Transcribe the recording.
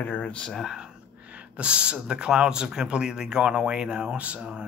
It's the clouds have completely gone away now, so.